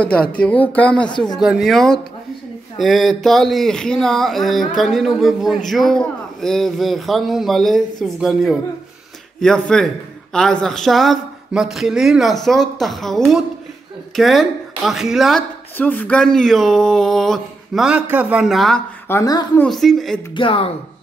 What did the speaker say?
תראו כמה סופגניות טלי הכינה, קנינו בבונג'ור והכנו מלא סופגניות. יפה. אז עכשיו מתחילים לעשות תחרות, כן, אכילת סופגניות. מה הכוונה? אנחנו עושים אתגר.